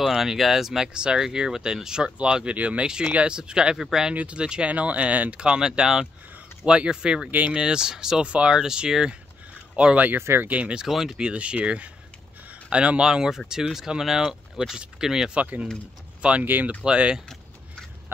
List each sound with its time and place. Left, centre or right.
0.0 s speech: centre
4.1 s speech: right
7.2 s speech: right
7.5 s speech: centre
10.2 s speech: right
10.5 s speech: centre
10.9 s speech: centre
11.2 s speech: centre
15.3 s speech: right
16.4 s speech: right
16.8 s speech: centre